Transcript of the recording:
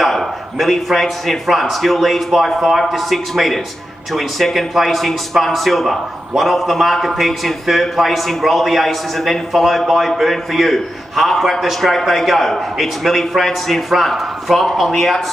Go. Millie Francis in front, still leads by 5 to 6 metres. To in second place in Spun Silver. One off the marker peaks in third place in Roll the Aces, and then followed by Burn For You. Halfway up the straight they go. It's Millie Francis in front. From on the outside.